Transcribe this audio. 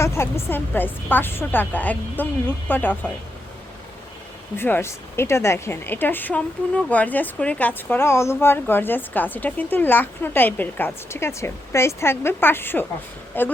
থাকবে same price 500 টাকা, একদম লুটপাট অফার। ভিউয়ার্স, এটা দেখেন, এটা সম্পূর্ণ গর্জাস করে কাজ করা, all over gorgeous কাজ। এটা কিন্তু লাখনো টাইপের কাজ, ঠিক আছে? প্রাইস থাকবে 500। এগুলো।